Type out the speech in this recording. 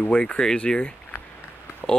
Way crazier.